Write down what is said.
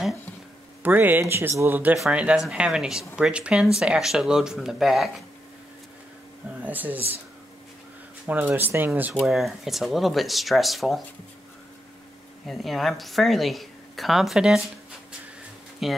Bridge is a little different. It doesn't have any bridge pins. They actually load from the back. This is one of those things where it's a little bit stressful. And I'm fairly confident in